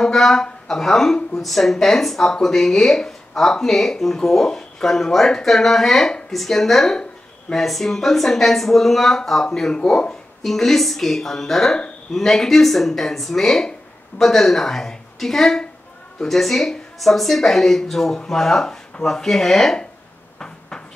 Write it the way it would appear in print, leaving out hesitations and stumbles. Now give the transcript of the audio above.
होगा। अब हम कुछ सेंटेंस आपको देंगे, आपने उनको कन्वर्ट करना है किसके अंदर। मैं सिंपल सेंटेंस बोलूंगा, आपने उनको इंग्लिश के अंदर नेगेटिव सेंटेंस में बदलना है, ठीक है। तो जैसे सबसे पहले जो हमारा वाक्य है,